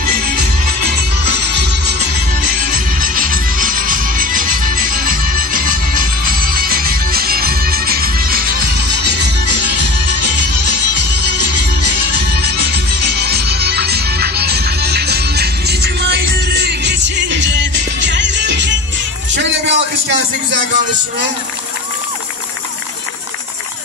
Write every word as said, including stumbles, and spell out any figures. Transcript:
Seçim ayları geçince geldim kendim. Şöyle bir alkış gelsin güzel kardeşime.